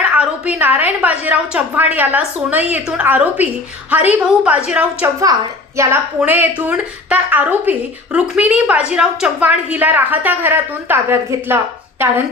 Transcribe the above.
आरोपी नारायण बाजीराव चव्हाण याला सोनई येथून, आरोपी हरिभाऊ बाजीराव चव्हाण याला पुणे येथून, तर आरोपी रुक्मिणी बाजीराव चव्हाण हिला राहत्या घरातून ताब्यात घेतलं. त्यानंतर.